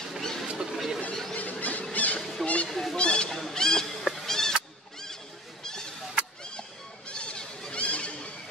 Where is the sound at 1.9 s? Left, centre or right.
Left.